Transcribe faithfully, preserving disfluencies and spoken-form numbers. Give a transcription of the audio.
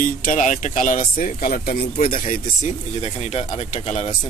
এইটার আরেকটা কালার আছে, কালারটা আমি উপরে দেখাইতেছি। এই যে দেখেন, এটা আরেকটা কালার আছে।